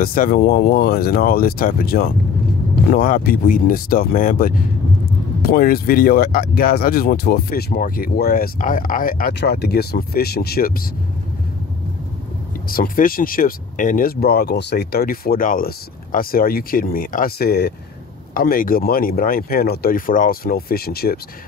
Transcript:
The 711s and all this type of junk. I don't know how people eating this stuff, man. But point of this video, guys, I just went to a fish market, whereas I tried to get some fish and chips. Some fish and chips, and this broad gonna say $34. I said, are you kidding me? I said, I made good money, but I ain't paying no $34 for no fish and chips.